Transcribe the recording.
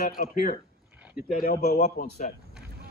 Up here. Get that elbow up on set.